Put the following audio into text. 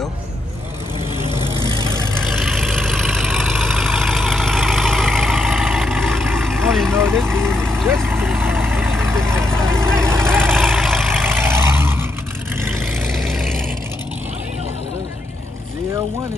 I don't even know if this be even adjusted to this motherfucker. Look at this big ass side. ZL1.